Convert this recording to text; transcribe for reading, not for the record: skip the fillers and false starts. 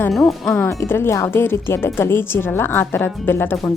ನಾನು ಇದರಲ್ಲಿ ಯಾವುದೇ ರೀತಿಯಾದ ಗಲೀಜಿರಲ್ಲ, ಆ ಥರದ ಬೆಲ್ಲ.